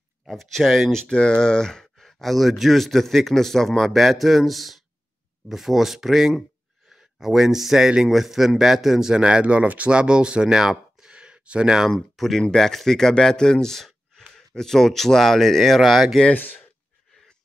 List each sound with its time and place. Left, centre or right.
0.2 s speech: centre
0.9 s a man's voice: centre
11.9 s speech: centre
16.3 s speech: left